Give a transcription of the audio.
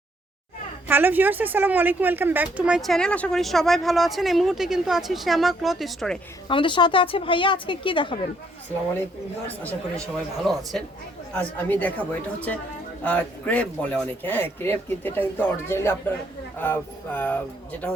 Hello viewers, আসসালামু আলাইকুম, welcome back to my channel. আশা করি সবাই ভালো আছেন। এই মুহূর্তে কিন্তু আছি শ্যামা ক্লথ স্টোরে। আমাদের সাথে আছে ভাইয়া, আজকে কি দেখাবেন? আসসালামু আলাইকুম ভিউয়ার্স, আশা করি সবাই ভালো আছেন। আজ আমি দেখাবো, এটা হচ্ছে ক্রেপ বলে অনেকে, হ্যাঁ ক্রেপ, কিন্তু এটা কিন্তু অরিজিনালি আপনার যেটা।